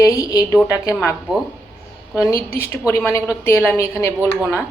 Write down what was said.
এই ডোটাকে মাখবো। কোনো নির্দিষ্ট পরিমাণে কোনো তেল আমি এখানে বলবো না।